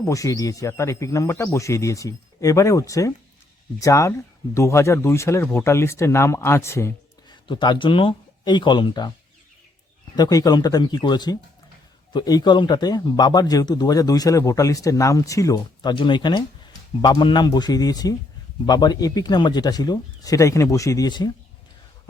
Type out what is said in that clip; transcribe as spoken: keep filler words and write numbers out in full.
বসিয়ে দিয়েছি আর তার এপিক নাম্বারটা বসিয়ে দিয়েছি। এবারে হচ্ছে যার দু হাজার দুই সালের ভোটার লিস্টে নাম আছে, তো তার জন্য এই কলমটা দেখো, এই কলমটাতে আমি কি করেছি। তো এই কলমটাতে বাবার যেহেতু দু হাজার দুই সালের ভোটার লিস্টে নাম ছিল, তার জন্য এখানে বাবার নাম বসিয়ে দিয়েছি। বাবার এপিক নাম্বার যেটা ছিল সেটা এখানে বসিয়ে দিয়েছি।